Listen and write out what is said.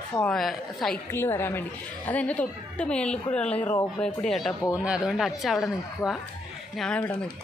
സൈക്കിളിൽ വരാൻ വേണ്ടി. അതെന്റെ തൊട്ട് മേളിൽ കൂടെയുള്ള ഈ റോപ്പ് വേ കൂടി കേട്ടോ പോകുന്നത്. അതുകൊണ്ട് അച്ഛൻ അവിടെ നിൽക്കുക, ഞാൻ ഇവിടെ നിൽക്കുക.